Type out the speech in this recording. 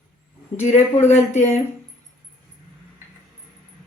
जिरेपूड घालते.